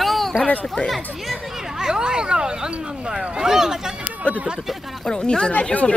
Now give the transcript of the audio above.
話しとったよ。ヨガは何なんだよ。おっとっとっとっと。あら、お兄ちゃん。遊ぶ。